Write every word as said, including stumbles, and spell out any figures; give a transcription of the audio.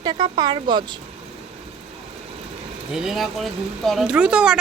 টাকা পার গজ। দেরি না করে দ্রুত অর্ডার। দ্রুত অর্ডার।